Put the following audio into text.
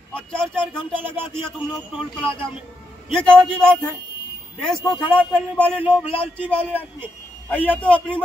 और 4-4 घंटा लगा दिया तुम लोग टोल प्लाजा में। ये कहाँ की बात है? देश को खराब करने वाले लोग, लालची वाले आदमी। ये तो अपनी।